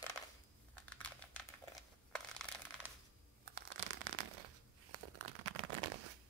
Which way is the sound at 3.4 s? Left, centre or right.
Right.